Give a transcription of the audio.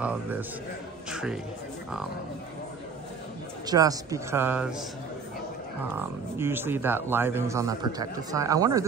Of this tree, just because usually that living's on the protective side. I wonder if